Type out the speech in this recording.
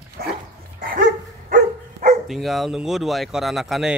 Tinggal nunggu 2 ekor anakannya.